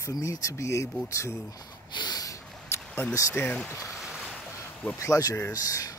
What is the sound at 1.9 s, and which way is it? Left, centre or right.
Snort, left.